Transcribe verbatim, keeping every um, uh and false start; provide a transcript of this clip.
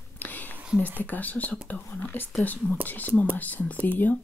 En este caso es octógono. Esto es muchísimo más sencillo.